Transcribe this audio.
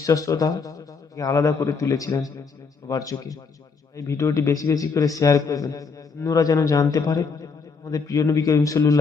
বিশ্বস্ততা তাকে আলাদা করে তুলেছিলেন সবার চোখে। তাই ভিডিওটি বেশি বেশি করে শেয়ার করবেন, অন্যরা যেন জানতে পারে আমাদের প্রিয় নবী করিম সাল্লাল্লাহু।